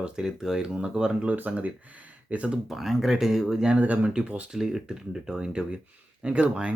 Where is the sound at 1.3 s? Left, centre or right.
Right.